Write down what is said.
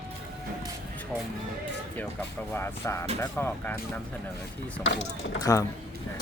ชมเกี่ยวกับประวัติศาสตร์ และก็การนำเสนอที่สมบูรณ์ ครับ นะ